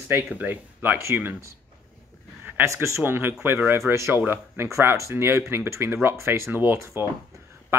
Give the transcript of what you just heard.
Unmistakably like humans. Eska swung her quiver over her shoulder, then crouched in the opening between the rock face and the waterfall.